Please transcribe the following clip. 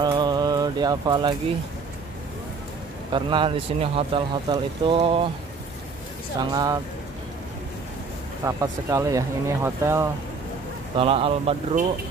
Di apa lagi? Karena di sini hotel-hotel itu sangat rapat sekali ya. Ini hotel Tola Al Badru.